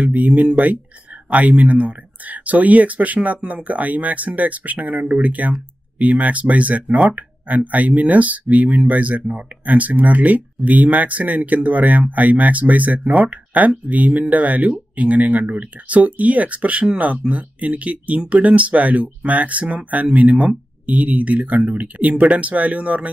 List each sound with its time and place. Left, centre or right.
0.0 s speech: right